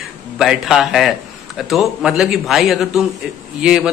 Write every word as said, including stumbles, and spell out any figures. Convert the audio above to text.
बैठा है। तो मतलब कि भाई अगर तुम ये।